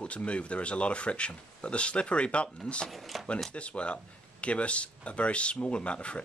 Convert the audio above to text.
To move, there is a lot of friction. But the slippery buttons, when it's this way up, give us a very small amount of friction.